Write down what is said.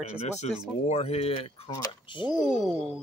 And this is Warhead Crunch. Ooh.